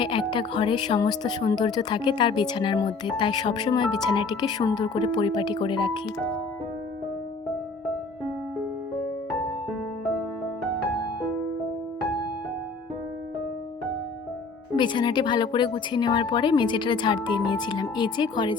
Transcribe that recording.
একটা ঘরের সমস্ত সৌন্দর্য থাকে তার বিছানার মধ্যে, তাই সবসময় বিছানাটিকে সুন্দর করে পরিপাটি করে রাখি। বিছানাটি ভালো করে গুছিয়ে নেওয়ার পরে মেঝেটা ঝাড় দিয়ে নিয়েছিলাম। এই যে ঘরে।